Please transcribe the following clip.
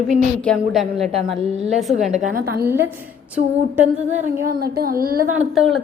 പിന്നെ എനിക്കാൻ കൂട്ടാൻ കേട്ടാ, നല്ല സുഖമുണ്ട്. കാരണം നല്ല ചൂട്ടെന്ത് ഇറങ്ങി വന്നിട്ട് നല്ല തണുത്ത വെള്ളത്തിൽ.